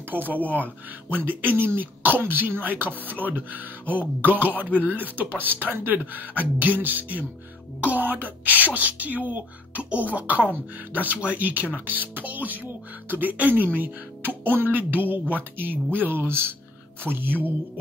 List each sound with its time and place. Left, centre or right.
0.1 s speech: right
0.4 s speech: left
1.1 s speech: right